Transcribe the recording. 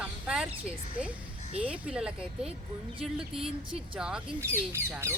Compare చేస్తే ఏ పిల్లలకైతే గుంజిళ్ళు తీయించి jogging చేయించారో.